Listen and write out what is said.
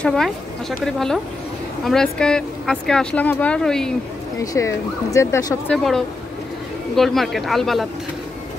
সবাই আশা করি ভালো। আমরা আজকে আসলাম আবার ওই জেদ্দার সবচেয়ে বড় গোল্ড মার্কেট আলবালাত।